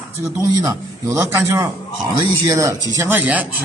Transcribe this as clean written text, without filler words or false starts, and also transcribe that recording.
这个东西呢，有的干修好的一些的几千块钱。